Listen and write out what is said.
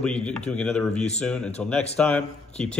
We'll be doing another review soon. Until next time, keep